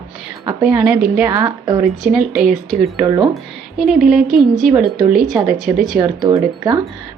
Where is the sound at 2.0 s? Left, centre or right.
Centre.